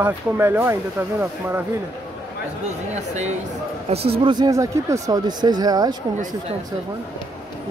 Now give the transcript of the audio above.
Ficou melhor ainda, tá vendo? Que maravilha. As blusinhas 6. Essas blusinhas aqui, pessoal, de R$ 6, como vocês estão observando.